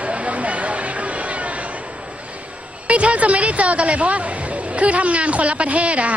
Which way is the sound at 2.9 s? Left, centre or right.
Right.